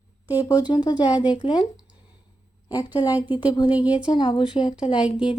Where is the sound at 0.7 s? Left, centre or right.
Centre.